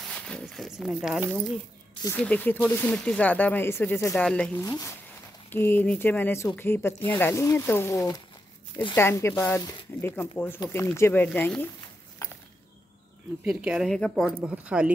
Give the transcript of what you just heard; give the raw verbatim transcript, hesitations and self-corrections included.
तो इस तरह से मैं डाल लूँगी, क्योंकि देखिए थोड़ी सी मिट्टी ज़्यादा मैं इस वजह से डाल रही हूँ कि नीचे मैंने सूखी पत्तियाँ डाली हैं तो वो एक टाइम के बाद डिकम्पोज होके नीचे बैठ जाएंगी। फिर क्या रहेगा, पॉट बहुत खाली।